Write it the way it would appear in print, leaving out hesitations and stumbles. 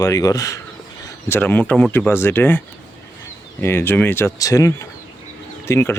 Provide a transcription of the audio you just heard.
বাড়িঘর। যারা মোটামুটি বাজেটে জমি চাচ্ছেন, 3 কাঠা।